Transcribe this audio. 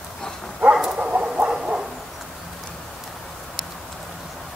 (no speech)